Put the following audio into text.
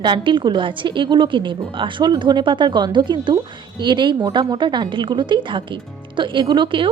ডান্টিলগুলো আছে এগুলোকে নেব। আসল ধনেপাতার গন্ধ কিন্তু এর এই মোটা মোটা ডান্টিলগুলোতেই থাকে। তো এগুলোকেও